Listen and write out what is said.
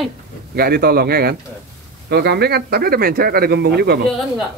Nggak ditolong ya kan? Kalau kambing kan, tapi ada mencret, ada gembung juga, Bang. Dia kan nggak.